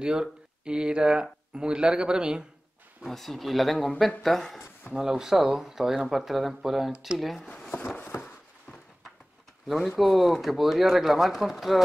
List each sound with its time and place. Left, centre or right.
0.0 s speech: centre
3.1 s speech: centre
8.1 s a sound: left
9.7 s speech: centre